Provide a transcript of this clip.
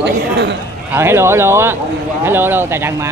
Hello hello á. Hello hello tài Trần mà.